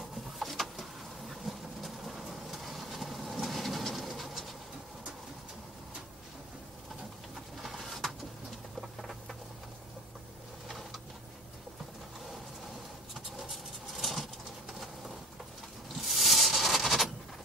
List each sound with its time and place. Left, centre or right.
0.4 s vehicle: centre
7.6 s bird: centre
13.1 s rodents: centre
16.0 s a sound: centre